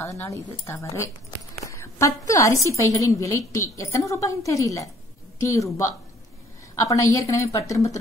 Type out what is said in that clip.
அதனால இது தவறு. 10 அரிசி பைகளின் விலை டி, எத்தனை ரூபாய்ன்னு தெரியல, டி ரூபா. அப்ப நான் ஏற்கனவே திரும்ப.